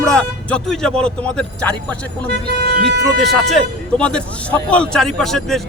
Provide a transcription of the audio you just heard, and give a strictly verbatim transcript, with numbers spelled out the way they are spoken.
তোমরা যতই যে বলো, তোমাদের চারিপাশে কোনো মিত্র দেশ আছে? তোমাদের সকল চারিপাশের দেশ।